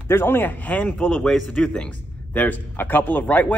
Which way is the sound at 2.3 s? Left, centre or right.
Left.